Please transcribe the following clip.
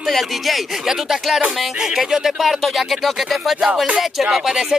Y al DJ. Ya tú estás claro, men, que yo te parto, ya que lo que te falta es leche pa' parecer.